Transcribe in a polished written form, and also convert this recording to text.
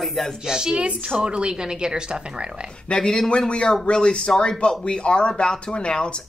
Does get She's these. Totally going to get her stuff in right away. Now, if you didn't win, we are really sorry, but we are about to announce